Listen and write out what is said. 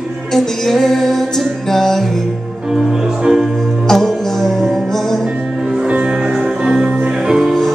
In the air tonight. Oh no.